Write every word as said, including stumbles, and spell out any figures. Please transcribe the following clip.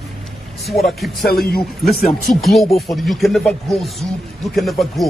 See what I keep telling you? Listen, I'm too global for you. You can never grow Zoom. You can never grow.